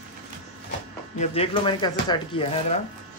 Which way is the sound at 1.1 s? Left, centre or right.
Centre.